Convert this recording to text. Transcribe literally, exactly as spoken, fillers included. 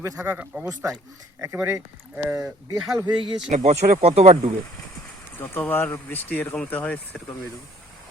ডুবে থাকা অবস্থায় একেবারে আহ, বেহাল হয়ে গিয়েছে। বছরে কতবার ডুবে? যতবার বৃষ্টি এরকম তো হয় সেরকমই ডুবে।